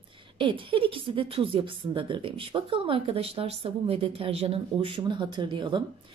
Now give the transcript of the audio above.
Evet, her ikisi de tuz yapısındadır demiş. Bakalım arkadaşlar, sabun ve deterjanın oluşumunu hatırlayalım.